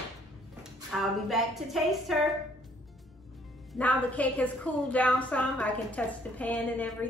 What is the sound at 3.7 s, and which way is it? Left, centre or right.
A woman's voice, centre.